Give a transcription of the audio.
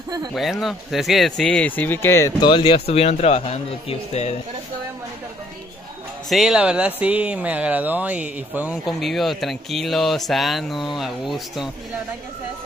Bueno, es que sí vi que todo el día estuvieron trabajando aquí ustedes. Pero estuvo bien bonito el convivio. Sí, la verdad sí, me agradó y fue un convivio tranquilo, sano, a gusto. Y la verdad que se